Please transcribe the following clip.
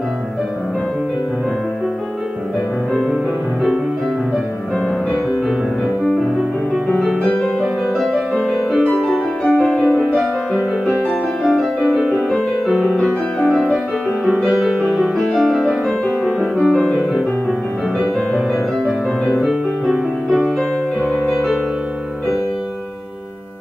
(no speech)